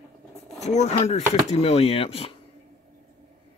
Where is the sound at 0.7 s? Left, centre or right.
Left.